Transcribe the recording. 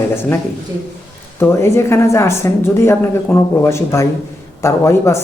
গেছে নাকি? জি। তো এই যেখানে যে আসছেন, যদি আপনাকে কোনো প্রবাসী ভাই তার ওয়াইফ।